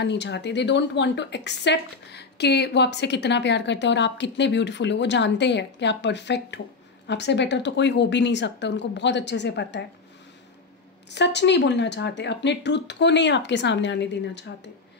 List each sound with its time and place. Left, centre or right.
0.0 s a woman's voice: left
11.1 s a woman's voice: left